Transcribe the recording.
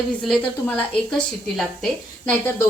भिजले तर तुम्हाला एकच शिट्टी लागते, नाहीतर दोन.